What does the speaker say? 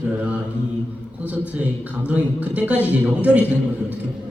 드려야 이 콘서트의 감동이 그때까지 이제 연결이 되는 거죠, 어떻게 보면.